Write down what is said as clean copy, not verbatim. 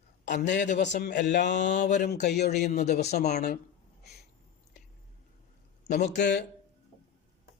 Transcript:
അന്നേ ദിവസം എല്ലാവരും കൈയൊഴിയുന്ന ദിവസമാണ്. നമുക്ക്.